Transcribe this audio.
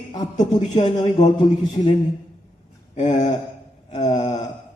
আত্মপরিচয় নামে গল্প লিখেছিলেন।